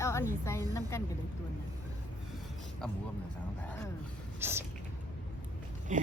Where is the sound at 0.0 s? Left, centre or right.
Centre.